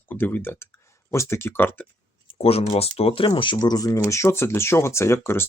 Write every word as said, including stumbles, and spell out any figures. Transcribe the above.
Куди ви йдете. Ось такі карти. Кожен з вас хто отримав, щоб ви розуміли, що це, для чого це, як користуватися.